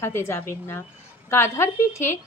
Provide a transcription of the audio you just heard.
দেখাতে যাবেন না। গাধার পিঠে।